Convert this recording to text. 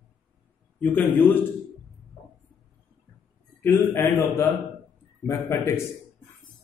You can use till end of the mathematics.